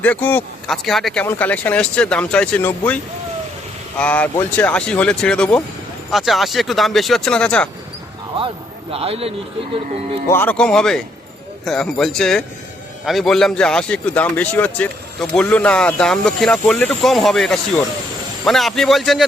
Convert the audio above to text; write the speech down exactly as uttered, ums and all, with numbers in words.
দেখুক আজকে হাটে কেমন কালেকশন এসছে। দাম চাইছে নব্বই আর বলছে আশি হলে ছেড়ে দেবো। আচ্ছা, আশি একটু দাম বেশি হচ্ছে না চাচা? আবার আইলে নিশ্চয়ই তো কম বেশি। ও, আরও কম হবে। হ্যাঁ, বলছে। আমি বললাম যে আশি একটু দাম বেশি হচ্ছে, তো বললো না, দাম দক্ষিণা করলে একটু কম হবে, এটা শিওর। মানে আপনি বলছেন যে।